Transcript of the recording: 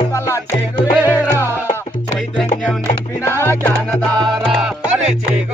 Che Guevara, చైతన్యం నింపిన జ్ఞానధార. అరే.